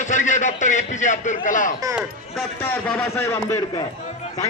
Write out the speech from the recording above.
स्वर्गीय doctor APJ Abdul Kalam, doctor Babasaheb Ambedkar.